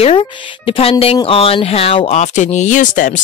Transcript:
Depending on how often you use them.